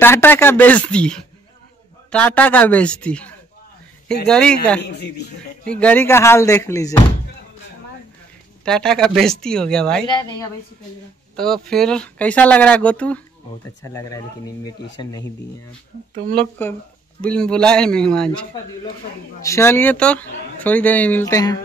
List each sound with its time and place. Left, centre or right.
0.0 s speech: centre
5.7 s speech: centre
8.6 s speech: centre
10.0 s speech: centre
11.3 s speech: centre
16.3 s speech: centre